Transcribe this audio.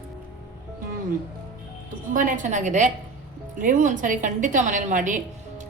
ತುಂಬಾ ಚೆನ್ನಾಗಿದೆ. ನೀವು ಒಂದ್ಸರಿ ಖಂಡಿತ ಮನೇಲಿ ಮಾಡಿ.